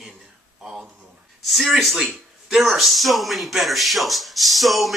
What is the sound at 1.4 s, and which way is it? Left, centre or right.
Speech, centre.